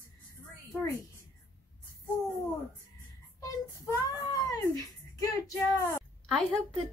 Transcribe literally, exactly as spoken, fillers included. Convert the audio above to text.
Three, four, and five. Good job. I hope that